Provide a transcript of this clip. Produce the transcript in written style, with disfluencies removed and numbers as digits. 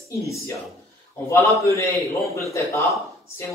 Initiale. On va l'appeler l'angle θ, c'est.